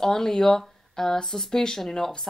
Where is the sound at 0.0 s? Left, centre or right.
Centre.